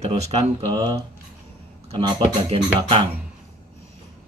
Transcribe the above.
Teruskan ke knalpot bagian belakang.